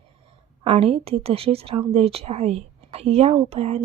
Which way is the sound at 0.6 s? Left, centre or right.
Right.